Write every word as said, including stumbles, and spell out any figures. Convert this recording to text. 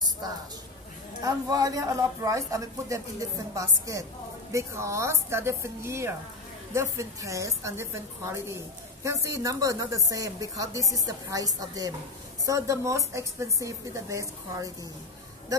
Starch. And why we have a lot of rice, I will put them in different basket because they're different year, different taste and different quality. You can see number not the same because this is the price of them. So the most expensive is the best quality. The